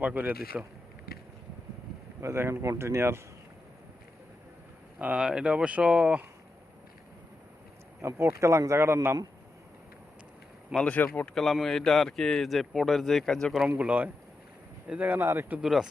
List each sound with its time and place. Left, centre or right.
0.0 s speech: right
2.2 s speech: right
4.9 s speech: centre
8.0 s speech: right
10.8 s a man's voice: centre
13.7 s speech: centre
15.2 s speech: right
15.6 s a man's voice: centre